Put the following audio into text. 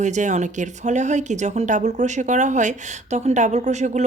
হয়ে যায় অনেকের। ফলে হয় কি, যখন ডাবল ক্রোশে করা হয় তখন ডাবল ক্রোশেগুলো